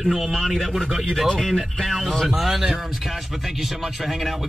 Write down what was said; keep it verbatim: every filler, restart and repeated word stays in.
Normani, that would have got you the Oh, ten thousand Normani. Dirhams cash. But thank you so much for hanging out with.